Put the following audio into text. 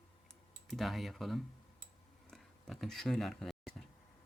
Bir daha yapalım. Bakın şöyle arkadaşlar.